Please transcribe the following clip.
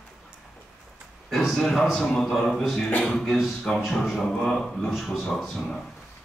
Այս ձեր հարցը մոտավորապես 3.5 կամ 4 ժամվա լուրջ խոսակցություն է։